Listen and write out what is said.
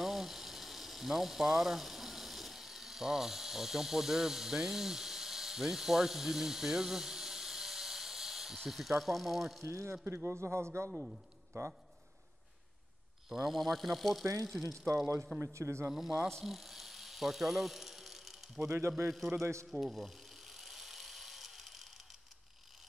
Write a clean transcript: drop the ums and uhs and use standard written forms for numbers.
Não para. Tá? Ela tem um poder bem, bem forte de limpeza. E se ficar com a mão aqui é perigoso rasgar a luva, tá? Então é uma máquina potente, a gente está logicamente utilizando no máximo. Só que olha o poder de abertura da escova.